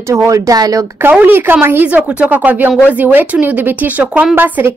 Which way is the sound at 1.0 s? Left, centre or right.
Right.